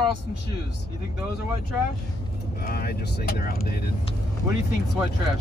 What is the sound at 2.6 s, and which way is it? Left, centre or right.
Speech, left.